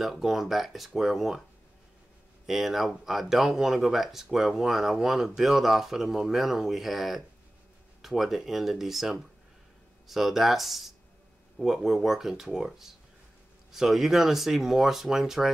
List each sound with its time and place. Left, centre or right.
0.0 s speech: centre
2.4 s speech: centre